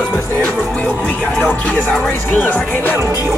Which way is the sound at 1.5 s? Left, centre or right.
Left.